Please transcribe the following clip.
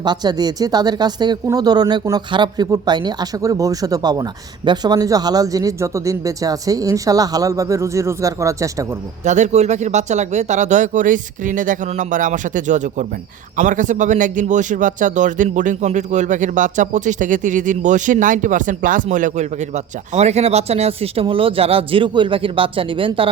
বাচ্চা দিয়েছি, তাদের কাছ থেকে কোনো ধরনের কোনো খারাপ রিপোর্ট পাইনি। আশা করি ভবিষ্যতে পাবো না। ব্যবসা বাণিজ্য হালাল জিনিস, যতদিন বেঁচে আছে ইনশাল্লাহ হালালভাবে রুজি রোজগার করার চেষ্টা করব। যাদের কোয়েল পাখির বাচ্চা লাগবে তারা দয়া করে স্ক্রিনে দেখানো নাম্বারে আমার সাথে যোগাযোগ করবেন। আমার কাছে পাবেন একদিন বয়সীর বাচ্চা, 10 দিন বোর্ডিং কমপ্লিট কোয়েল পাখির বাচ্চা, 25 থেকে 30 দিন বয়সী 90% প্লাস মহিলা কোয়েল পাখির বাচ্চা। আমার এখানে বাচ্চা নেওয়ার সিস্টেম হলো, যারা জিরো কোয়েল পাখির বাচ্চা নেবেন তারা